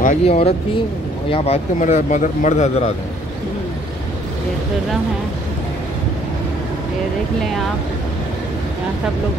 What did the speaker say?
भागी औरत थी, यहाँ बात के मर्द हजरात हैं। ये सुर्रा हैं, ये देख लें आप, यहाँ सब लोग।